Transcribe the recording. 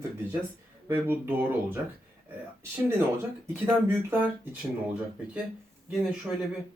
Diyeceğiz ve bu doğru olacak. Şimdi ne olacak? 2'den büyükler için ne olacak peki? Gene şöyle bir